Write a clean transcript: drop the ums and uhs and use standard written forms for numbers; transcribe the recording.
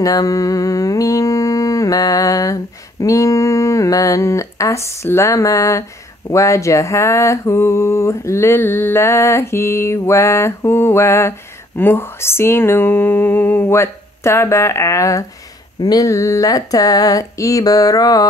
ممن أسلم وجهه لله وهو محسن واتبع ملة.